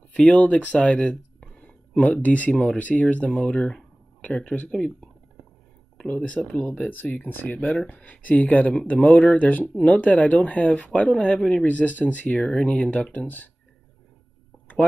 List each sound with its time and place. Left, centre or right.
0.1 s speech: left
5.9 s speech: centre